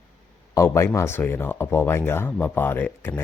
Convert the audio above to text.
အောက်ပိုင်းမှာဆိုရင်တော့အပေါ်ပိုင်းကမပါတဲ့ဂဏန်း။